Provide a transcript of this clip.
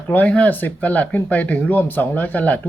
150 กะรัตขึ้นไปถึงร่วม 200 กะรัต